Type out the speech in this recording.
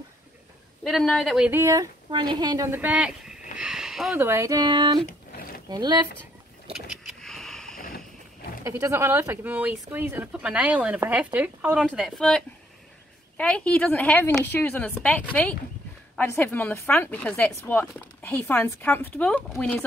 Let him know that we're there. Run your hand on the back, all the way down, and lift. If he doesn't want to lift, I give him a wee squeeze and I put my nail in if I have to. Hold on to that foot. Okay, he doesn't have any shoes on his back feet. I just have them on the front because that's what he finds comfortable when he's